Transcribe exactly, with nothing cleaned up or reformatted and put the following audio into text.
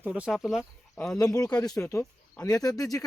थोडंसं आपल्याला अं, लंबुळका दिसून येतो आणि याच्यातले जे.